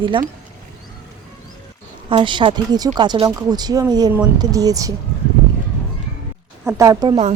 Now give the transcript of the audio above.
দিলাম। আর সাথে কিছু কাঁচা লঙ্কা কুচিও আমি এর মধ্যে দিয়েছি। আর তারপর।